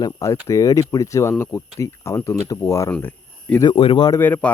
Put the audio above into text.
അത് തേടി പിടിച്ച് വന്ന് കുത്തി അവൻ തിന്നിട്ട് പോകാറുണ്ട്. ഇത് ഒരുപാട് പേര്.